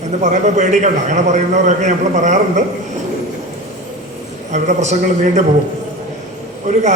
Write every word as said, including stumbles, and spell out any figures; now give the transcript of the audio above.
എന്ന് പറയുമ്പോൾ പേടിക്കണ്ട. അങ്ങനെ പറയുന്നവരൊക്കെ നമ്മൾ പറയാറുണ്ട്, അവരുടെ പ്രശ്നങ്ങൾ നീണ്ടു പോകും. ഒരു.